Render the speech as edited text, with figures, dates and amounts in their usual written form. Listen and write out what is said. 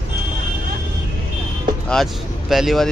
आज पहली बार।